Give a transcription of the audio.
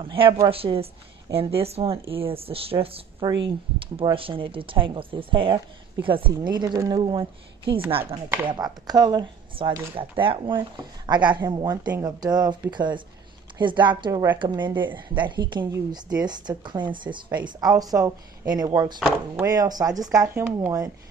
Hairbrushes, and this one is the stress-free brush, and it detangles his hair because he needed a new one. He's not going to care about the color, so I just got that one. I got him one thing of Dove because his doctor recommended that he can use this to cleanse his face also, and it works really well. So I just got him one.